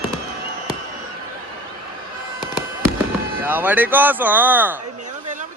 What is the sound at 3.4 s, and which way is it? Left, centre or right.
Speech, centre.